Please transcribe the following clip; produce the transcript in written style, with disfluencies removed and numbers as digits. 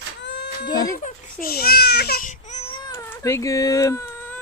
Geri şey yaptı. Begüm.